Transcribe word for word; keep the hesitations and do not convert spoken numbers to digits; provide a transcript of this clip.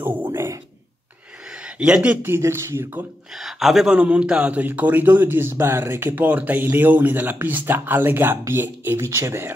Gli addetti del circo avevano montato il corridoio di sbarre che porta i leoni dalla pista alle gabbie e viceversa.